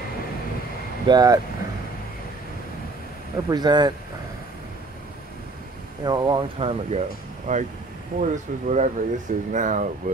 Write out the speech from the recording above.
That represent, you know, a long time ago. Like, before this was whatever this is now, it